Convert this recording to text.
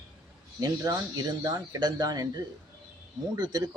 நின்றான், இருந்தான், கிடந்தான் என்று மூன்று.